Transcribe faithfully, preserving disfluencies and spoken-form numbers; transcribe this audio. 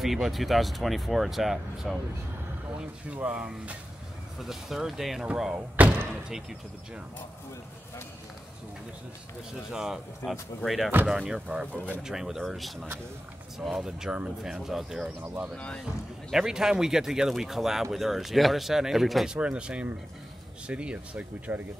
FIBO twenty twenty-four it's at. So going to, um, for the third day in a row, I'm going to take you to the gym. So this is this is a, a great effort on your part, but we're going to train with Urs tonight. So all the German fans out there are going to love it. Every time we get together, we collab with Urs. You Yeah, notice that? Any every time. place we're in the same city, it's like we try to get